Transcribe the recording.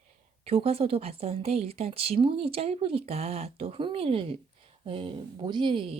교과서도 봤었는데 일단 지문이 짧으니까 또 흥미를 못